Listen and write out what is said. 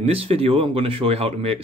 In this video, I'm going to show you how to make a